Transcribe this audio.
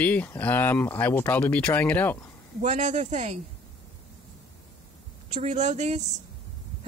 I will probably be trying it out. One other thing. To reload these,